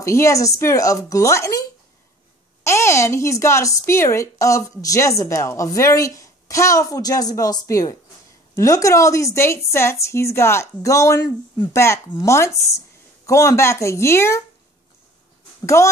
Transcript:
He has a spirit of gluttony, and he's got a spirit of Jezebel, a very powerful Jezebel spirit. Look at all these date sets he's got going back months, going back a year, going